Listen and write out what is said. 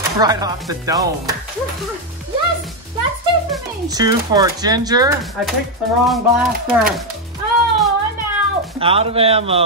Right off the dome. Yes, that's two for me. Two for Ginger. I picked the wrong blaster. Oh, I'm out. Out of ammo.